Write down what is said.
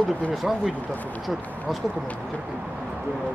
Сам выйдет оттуда. Что, а сколько можно терпеть?